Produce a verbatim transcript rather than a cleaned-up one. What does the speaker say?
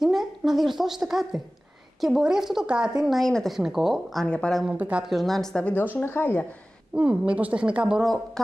Είναι να διορθώσετε κάτι. Και μπορεί αυτό το κάτι να είναι τεχνικό. Αν για παράδειγμα μου πει κάποιος, Νάνση, τα βίντεο σου είναι χάλια. Μ, μήπως τεχνικά μπορώ